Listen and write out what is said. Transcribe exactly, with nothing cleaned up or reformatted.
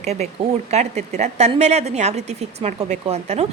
ಬೇಕು, ಹುಡ್ಕಾಡ್ತಿರ್ತೀರ. ತನ್ನ ಮೇಲೆ ಅದನ್ನು ಯಾವ ರೀತಿ ಫಿಕ್ಸ್ ಮಾಡ್ಕೋಬೇಕು ಅಂತಲೂ.